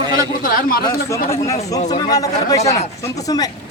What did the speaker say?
ಸುಮ್ ಸುಮ್ಮನೆ ಮಾಡ್ಲತ್ತಾರ ಪೈಸಾನ, ಸುಮ್ ಸುಮ್ಮನೆ.